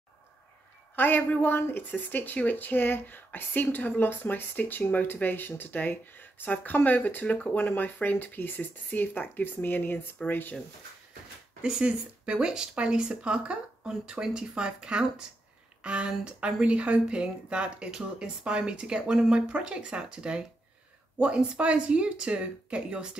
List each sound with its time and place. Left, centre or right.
0.9 s a woman's voice: left
11.6 s speech: centre